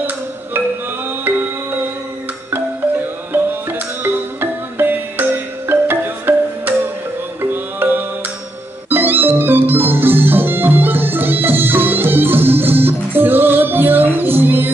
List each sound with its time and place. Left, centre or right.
4.0 s music: right